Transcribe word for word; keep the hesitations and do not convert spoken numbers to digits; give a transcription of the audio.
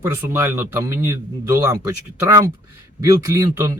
Персонально там мені до лампочки Трамп, Білл Клінтон.